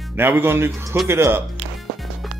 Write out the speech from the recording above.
Now we're going to hook it up.